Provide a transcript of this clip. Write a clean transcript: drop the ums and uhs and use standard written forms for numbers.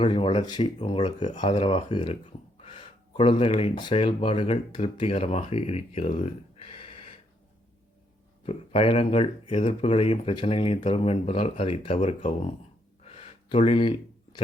வளர்ச்சி உங்களுக்கு ஆதரவாக இருக்கும். குழந்தைகளின் செயல்பாடுகள் திருப்திகரமாக இருக்கிறது. பயணங்கள் எதிர்ப்புகளையும் பிரச்சனைகளையும் தரும் என்பதால் அதை தவிர்க்கவும். தொழிலில்.